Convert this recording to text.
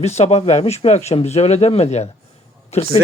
Bir sabah vermiş bir akşam, bize öyle denmedi yani. 45.